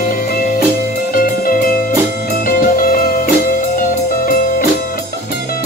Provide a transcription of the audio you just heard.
(no speech)